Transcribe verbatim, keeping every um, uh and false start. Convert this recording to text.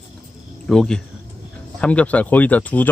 여기 삼겹살 거의 다 두.